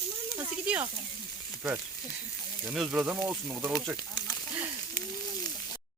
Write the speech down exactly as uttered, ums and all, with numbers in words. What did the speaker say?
Nasıl gidiyor? Süper. Yanıyoruz biraz ama olsun, o kadar olacak.